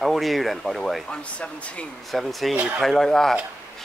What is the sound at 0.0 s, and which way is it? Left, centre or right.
Speech, centre.